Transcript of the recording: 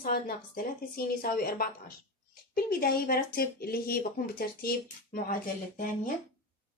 ص ناقص 3 س يساوي 14. بالبداية برتب اللي هي بقوم بترتيب المعادلة الثانية.